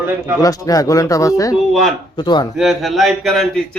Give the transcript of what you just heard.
হ্যাঁ, golden top আছে। 2 1। 2 2 1। Life guarantee.